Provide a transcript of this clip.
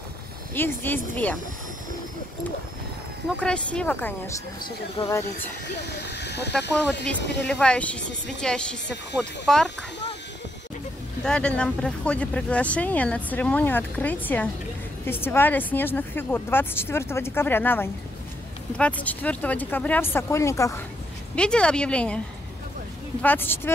Их здесь две. Ну, красиво, конечно, что тут говорить. Вот такой вот весь переливающийся, светящийся вход в парк. Дали нам при входе приглашение на церемонию открытия фестиваля снежных фигур 24 декабря. На, Вань. 24 декабря в Сокольниках. Видела объявление? 24.